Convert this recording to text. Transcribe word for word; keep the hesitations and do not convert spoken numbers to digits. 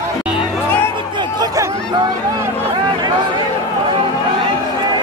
Drücken!